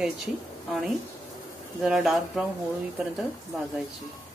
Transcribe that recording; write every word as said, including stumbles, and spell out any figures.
घ्यायची आणि जरा डार्क ब्राऊन होईपर्यंत भाजायची.